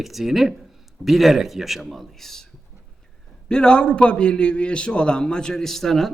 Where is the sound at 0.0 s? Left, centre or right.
Centre.